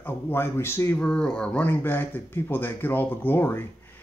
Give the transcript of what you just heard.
A wide receiver or a running back, the people that get all the glory.